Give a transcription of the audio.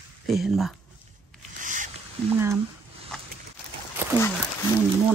พี่เห็นบ่ งาม โอ้ ม่นม่น